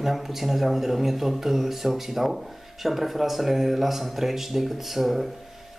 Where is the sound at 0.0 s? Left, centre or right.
Centre.